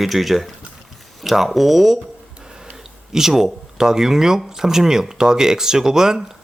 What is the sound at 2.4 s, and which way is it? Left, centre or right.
Tick-tock, centre.